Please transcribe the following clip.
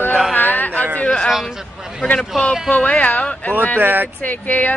I'll do. We're gonna pull way out, and then Pull it back. You can take a